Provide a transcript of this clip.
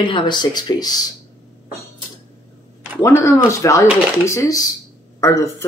Have a 6-piece. One of the most valuable pieces are the